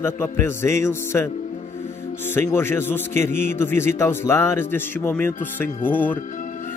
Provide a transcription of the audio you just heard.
Da tua presença. Senhor Jesus querido, visita os lares deste momento, Senhor.